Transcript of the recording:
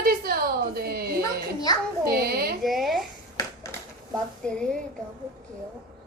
됐어요. 네. 이만큼이야? 성공. 네. 이제 막대를 넣어볼게요.